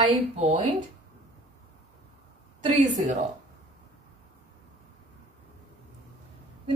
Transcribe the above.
5.30.